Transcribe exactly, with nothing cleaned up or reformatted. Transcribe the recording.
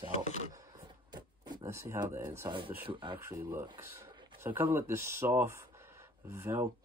Out. Let's see how the inside of the shoe actually looks. So it comes with this soft Velcro.